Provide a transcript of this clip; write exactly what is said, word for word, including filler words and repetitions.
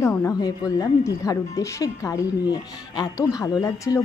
রওনা হয়ে পড়লাম দীঘার উদ্দেশ্যে গাড়ি নিয়ে। এত ভালো লাগছিল।